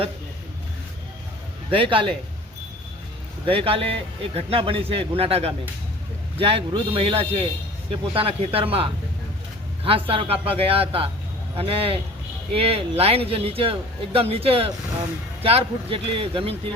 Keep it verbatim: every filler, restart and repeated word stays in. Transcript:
ગઈકાલે ગઈકાલે એક ઘટના બની છે ગુનાટા ગામે, જ્યાં એક વૃદ્ધ મહિલા છે તે પોતાના ખેતરમાં ઘાસચારો કાપવા ગયા હતા અને એ લાઈન જે નીચે એકદમ નીચે અમ, ચાર ફૂટ જેટલી જમીનથી.